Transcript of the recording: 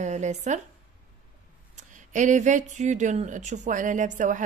اليسر. Elle est vêtue de، تشوفوا أنا لابسه واحد.